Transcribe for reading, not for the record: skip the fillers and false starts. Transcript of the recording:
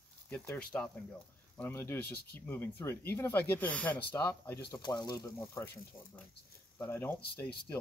Get there, stop, and go. What I'm going to do is just keep moving through it. Even if I get there and kind of stop, I just apply a little bit more pressure until it breaks. But I don't stay still.